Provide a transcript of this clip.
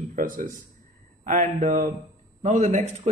Process. And now the next